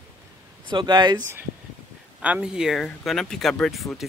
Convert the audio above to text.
So guys, I'm here gonna pick a breadfruit.